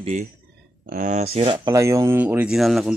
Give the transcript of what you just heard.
Sira pala yung original na.